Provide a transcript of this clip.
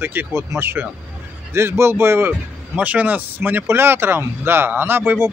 Таких вот машин. Здесь был бы машина с манипулятором, да, она бы его.